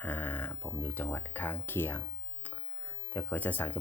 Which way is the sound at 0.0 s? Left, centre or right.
Left.